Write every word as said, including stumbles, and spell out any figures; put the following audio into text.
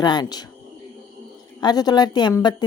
Grand. ആയിരത്തി തൊള്ളായിരത്തി എൺപത്തി.